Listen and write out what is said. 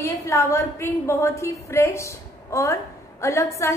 ये flower print बहुत ही fresh और अलग सा।